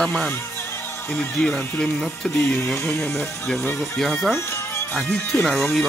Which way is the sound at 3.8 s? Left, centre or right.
Centre.